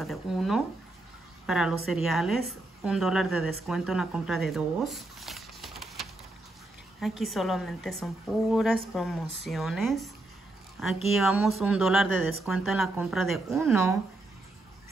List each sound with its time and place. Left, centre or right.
0.0 s a woman's voice: centre
12.1 s speech: left
12.4 s a woman's voice: centre